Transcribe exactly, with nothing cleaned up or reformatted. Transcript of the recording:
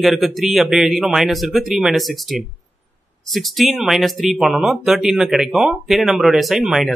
இங்க இருக்கு த்ரீ அப்படியே எழுதிக்கணும், மைனஸ் இருக்கு three minus sixteen sixteen minus three பண்ணணும், தேர்ட்டின்னு கிடைக்கும். பெரிய நம்பருடைய சைன் மைனஸ்.